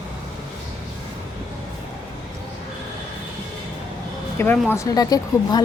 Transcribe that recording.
এবার মশলাটাকে খুব ভালো।